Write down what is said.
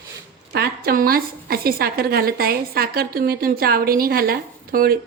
5 चम्मच अशी साखर घालत आहे. साखर तुम्ही तुमच्या आवडीने घाला थोडी.